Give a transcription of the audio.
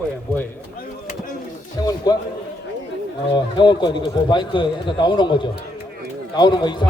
뭐예요? 행운권? 행운권 이거 뭐 마이크 해서 나오는 거죠. 나오는 거 이상.